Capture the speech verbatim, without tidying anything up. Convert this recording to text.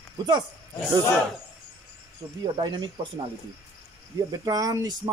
बुझ्छस्? So be a dynamic personality, be a veteran smart.